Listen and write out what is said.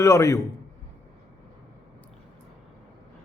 അറിയൂ?